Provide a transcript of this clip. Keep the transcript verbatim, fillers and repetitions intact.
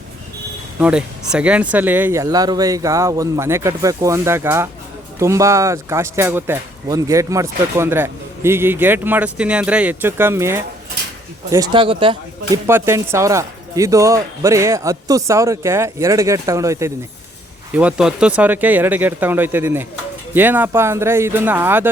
ನೋಡಿ, ಸೆಕೆಂಡ್ಸಲ್ಲಿ ಎಲ್ಲರೂ ಈಗ ಒಂದು ಮನೆ ಕಟ್ಟಬೇಕು ಅಂದಾಗ ತುಂಬ ಕಾಸ್ಟ್ಲಿ ಆಗುತ್ತೆ ಒಂದು ಗೇಟ್ ಮಾಡಿಸ್ಬೇಕು ಅಂದರೆ. ಈಗ ಈ ಗೇಟ್ ಮಾಡಿಸ್ತೀನಿ ಅಂದರೆ ಹೆಚ್ಚು ಕಮ್ಮಿ ಎಷ್ಟಾಗುತ್ತೆ? ಇಪ್ಪತ್ತೆಂಟು ಸಾವಿರ. ಇದು ಬರೀ ಹತ್ತು ಸಾವಿರಕ್ಕೆ ಎರಡು ಗೇಟ್ ತಗೊಂಡು ಹೋಗ್ತಾಯಿದ್ದೀನಿ ಇವತ್ತು. ಹತ್ತು ಸಾವಿರಕ್ಕೆ ಎರಡು ಗೇಟ್ ತಗೊಂಡು ಹೋಗ್ತಾಯಿದ್ದೀನಿ. ಏನಪ್ಪ ಅಂದರೆ ಇದನ್ನು ಆದಷ್ಟು.